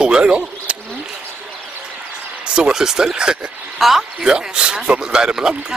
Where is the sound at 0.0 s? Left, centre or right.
Centre.